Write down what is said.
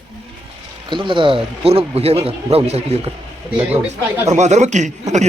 Colour लगा पूर्ण हे आहे बरं का, brownish आहे, clear cut black brownish. अरे माझा बघ की.